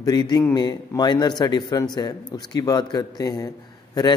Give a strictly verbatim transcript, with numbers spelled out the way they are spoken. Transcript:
Breathing में minor सा difference है, उसकी बात करते हैं।